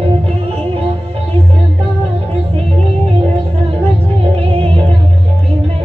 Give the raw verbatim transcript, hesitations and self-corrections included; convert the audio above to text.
इस बात से ये न समझ लेना कि मैं।